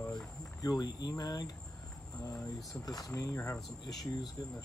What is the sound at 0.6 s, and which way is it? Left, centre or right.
Speech, left.